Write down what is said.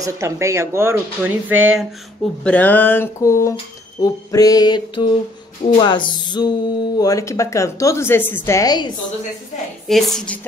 Também agora, outono e inverno, o branco, o preto, o azul, olha que bacana. Todos esses 10? Todos esses 10. Esse de